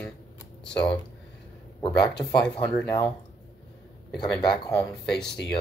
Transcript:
So we're back to 500 now. We're coming back home to face the